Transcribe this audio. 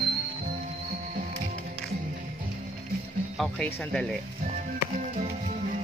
Okay, sandali.